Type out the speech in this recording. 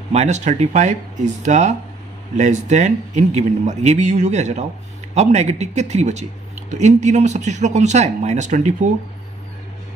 -35 is the less than in given number, ये भी use हो गया, हटाओ। अब नेगेटिव के 3 बचे, तो इन तीनों में सबसे छोटा कौन सा है, -24।